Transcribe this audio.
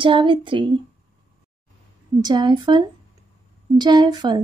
जावित्री, जायफल, जायफल।